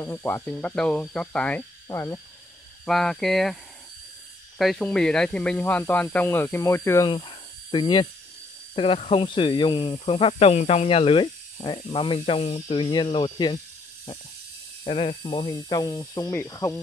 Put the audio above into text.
Quá trình bắt đầu cho trái các bạn nhé. Và cái cây sung Mỹ đây thì mình hoàn toàn trồng ở cái môi trường tự nhiên, tức là không sử dụng phương pháp trồng trong nhà lưới. Đấy, mà mình trồng tự nhiên lộ thiên. Đấy. Đây là mô hình trồng sung Mỹ không.